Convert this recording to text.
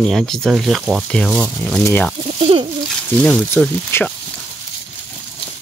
Nè chỉ cho cái quả tiêu mà nè chỉ nên做一吃。